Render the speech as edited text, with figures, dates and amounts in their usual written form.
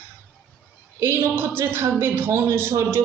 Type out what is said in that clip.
এই নক্ষত্রে থাকবে ধন ঐশ্বর্য।